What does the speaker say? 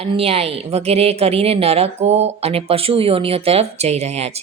અન્યાય વગેરે કરીને નરકો અને પશુ યોનિઓ તરફ જઈ રહ્યા છે.